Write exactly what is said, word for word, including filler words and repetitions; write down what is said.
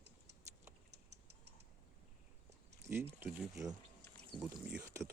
І тоді вже будемо їхати.